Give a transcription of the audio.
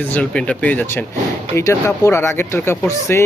Digital প্রিন্টটা পেয়ে যাচ্ছেন। এইটার কাপড় আর আগেরটার কাপড় সেম।